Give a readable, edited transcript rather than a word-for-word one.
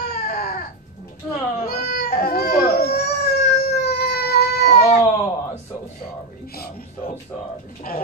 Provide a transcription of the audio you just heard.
Huh? What? Oh, I'm so sorry. I'm so sorry.